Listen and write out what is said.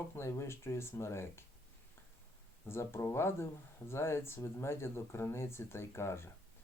Найвищої смереки. Запровадив заєць ведмедя до криниці та й каже.